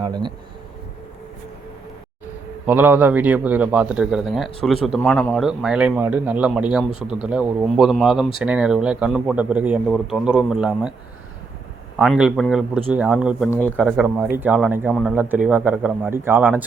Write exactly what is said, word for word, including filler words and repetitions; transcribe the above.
நாளுங்க. முதலாவதாக வீடியோ பதிவில் பார்த்துட்டு இருக்கிறதுங்க சுழி சுத்தமான மாடு, மயிலை மாடு, நல்ல மடிகாம்பு சுத்தத்தில் ஒரு ஒம்பது மாதம் சினை நிறைவில் கன்று போட்ட பிறகு எந்த ஒரு தொந்தரவும் இல்லாமல் ஆண்கள் பெண்கள் பிடிச்சி ஆண்கள் பெண்கள் கறக்கிற மாதிரி, கால் அணைக்காமல் நல்லா தெளிவாக கறக்கிற மாதிரி, கால் அணைச்சி.